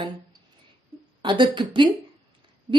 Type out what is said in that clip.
அதற்கு பின்.